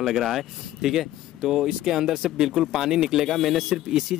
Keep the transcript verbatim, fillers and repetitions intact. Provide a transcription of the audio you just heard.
लग रहा है, ठीक है। तो इसके अंदर से बिल्कुल पानी निकलेगा। मैंने सिर्फ इसी।